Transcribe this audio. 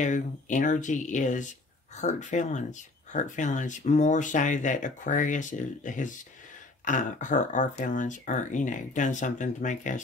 Energy is hurt feelings. Hurt feelings. More so that Aquarius has hurt our feelings or, you know, done something to make us